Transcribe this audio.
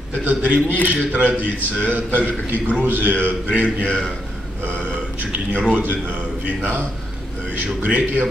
Это древнейшая традиция, так же, как и Грузия, древняя, чуть ли не родина вина, еще греки.